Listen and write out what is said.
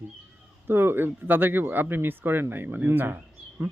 তো তাদেরকে আপনি মিস করেন নাই মানে হচ্ছে? না। হুম?